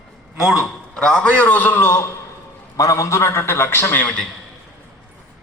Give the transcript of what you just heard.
3, రాబోయే రోజుల్లో మన ముందున్నటువంటి లక్ష్యం ఏమిటి?